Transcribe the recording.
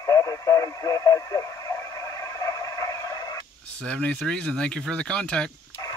Bravo Charlie 056. 73s, and thank you for the contact.